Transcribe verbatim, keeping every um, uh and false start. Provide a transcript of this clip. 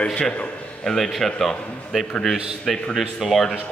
El Cheto. They produce they produce the largest.